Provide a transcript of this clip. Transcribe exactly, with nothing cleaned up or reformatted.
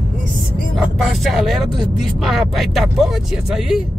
Em cima. A parcela dos bichos, mas rapaz, tá bom, tia, isso aí?